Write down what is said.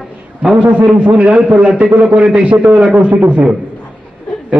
Vamos a hacer un funeral por el artículo 47 de la Constitución.